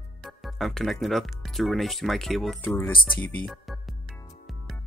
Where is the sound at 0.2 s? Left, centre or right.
Centre.